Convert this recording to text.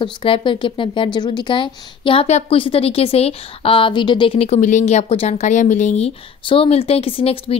Subscribe करके अपना प्यार जरूर दिखाएं। यहाँ पे आपको इसी तरीके से वीडियो देखने को मिलेंगी, आपको जानकारियाँ मिलेंगी। सो मिलते हैं किसी नेक्स्ट वीडियो।